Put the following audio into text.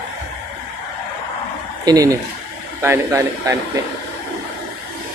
Ini nih. ใต้นี่ใต้นี่ใต้นี่นี่